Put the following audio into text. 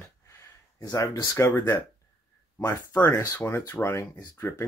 Is I've discovered that my furnace, when it's running, is dripping.